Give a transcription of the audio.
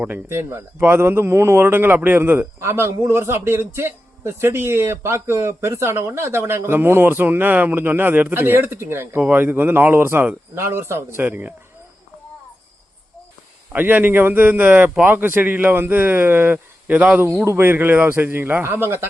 போட்டீங்க. தேன் வாழை. இப்போ அது வந்து 3 வருடங்கள் அப்படியே இருந்தது. ஆமாங்க, 3 வருஷம் அப்படியே இருந்துச்சு. இப்ப செடி பாக்கு பெருசான உடனே அதை நாங்க அந்த 3 வருஷம் உடனே முடிஞ்ச உடனே அதை எடுத்துட்டீங்க. அதை எடுத்துட்டுங்க நாங்க. இப்போ இதுக்கு வந்து 4 வருஷம் ஆகுது. 4 வருஷம் ஆகுதுங்க. சரிங்க ஐயா, நீங்கள் வந்து இந்த பாக்கு செடியில் வந்து ஏதாவது ஊடு பயிர்கள் ஏதாவது செஞ்சீங்களா? ஆமாங்க.